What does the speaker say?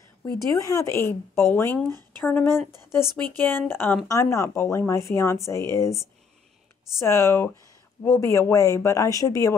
We do have a bowling tournament this weekend. I'm not bowling, my fiance is. So we'll be away, but I should be able